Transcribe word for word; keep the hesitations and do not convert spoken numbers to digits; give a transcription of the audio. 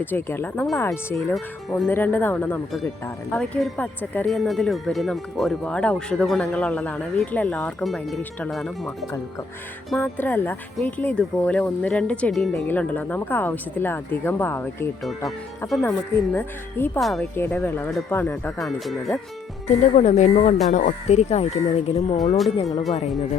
വയ്ക്കാറില്ല. നമ്മൾ ആഴ്ചയിൽ ഒന്ന് രണ്ട് തവണ നമുക്ക് കിട്ടാറുണ്ട്. അവയ്ക്ക് ഒരു പച്ചക്കറി എന്നതിലുപരി നമുക്ക് ഒരുപാട് ഔഷധ ഗുണങ്ങളുള്ളതാണ്. വീട്ടിലെല്ലാവർക്കും ഭയങ്കര ഇഷ്ടമുള്ളതാണ്, മക്കൾക്കും. മാത്രമല്ല, വീട്ടിൽ ഇതുപോലെ ഒന്ന് രണ്ട് ചെടി ഉണ്ടെങ്കിലുണ്ടല്ലോ നമുക്ക് ആവശ്യത്തിലധികം പാവയ്ക്ക കിട്ടും കേട്ടോ. അപ്പം നമുക്ക് ഇന്ന് ഈ പാവയ്ക്കയുടെ വിളവെടുപ്പാണ് കേട്ടോ കാണിക്കുന്നത്. ഇതിന്റെ ഗുണമേന്മ കൊണ്ടാണ് ഒത്തിരി കായ്ക്കുന്നതെങ്കിലും മോളോട് ഞങ്ങൾ പറയുന്നത്.